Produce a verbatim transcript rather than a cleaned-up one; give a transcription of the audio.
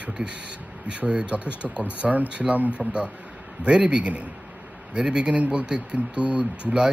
বিষয়টির বিষয়ে যথেষ্ট কনসার্ন ছিলাম from the very beginning. Very beginning বলতে কিন্তু জুলাই।